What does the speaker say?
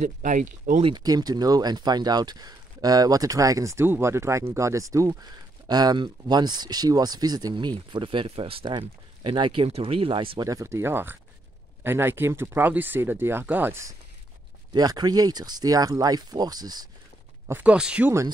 I only came to know and find out what the dragons do, what the dragon goddess do, once she was visiting me for the very first time. And I came to realize whatever they are. And I came to proudly say that they are gods. They are creators. They are life forces. Of course, humans.